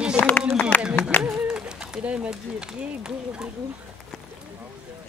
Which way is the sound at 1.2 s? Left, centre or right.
Centre.